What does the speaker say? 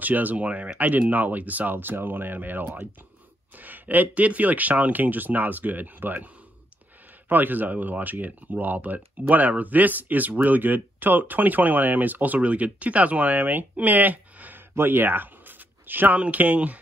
2001 anime. I did not like the style of the 2001 anime at all. It did feel like Shaman King, just not as good, but probably because I was watching it raw, but whatever. This is really good. 2021 anime is also really good. 2001 anime, meh. But yeah, Shaman King.